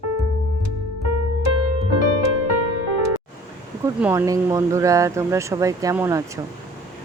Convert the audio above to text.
Good morning বন্ধুরা, তোমরা সবাই কেমন আছো?